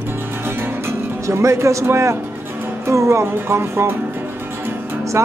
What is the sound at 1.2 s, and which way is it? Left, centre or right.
Music, right.